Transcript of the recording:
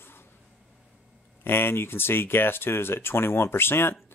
And you can see gas 2 is at 21%.